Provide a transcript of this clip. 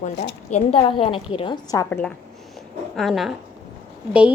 போன்ற எந்த வகையான கீரையும் சாப்பிடலாம். ஆனால்.